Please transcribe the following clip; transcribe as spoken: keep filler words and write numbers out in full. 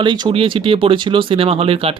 হলেই ছড়িয়ে ছিটিয়ে পড়েছিল সিনেমা হলের কাঠ।